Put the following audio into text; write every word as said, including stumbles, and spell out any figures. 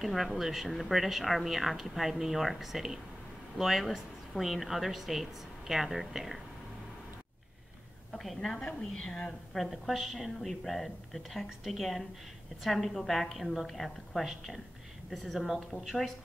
Revolution, the British Army occupied New York City. Loyalists fleeing other states gathered there. Okay, now that we have read the question, we've read the text again, it's time to go back and look at the question. This is a multiple choice